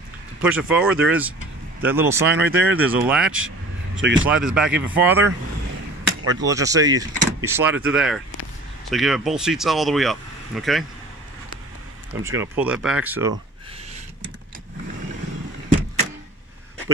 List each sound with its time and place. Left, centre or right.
0.4 s speech: centre
3.3 s vehicle: right
4.3 s speech: centre
6.4 s speech: centre
12.3 s speech: centre